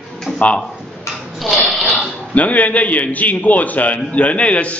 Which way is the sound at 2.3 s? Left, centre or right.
Left.